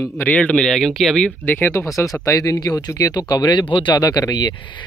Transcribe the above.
Result मिलेगा, क्योंकि अभी देखें तो फसल 27 दिन की हो चुकी है तो कवरेज बहुत ज़्यादा कर रही है।